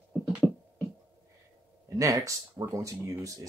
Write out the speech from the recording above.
And next, we're going to use is